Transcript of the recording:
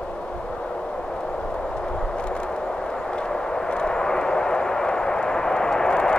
(no speech)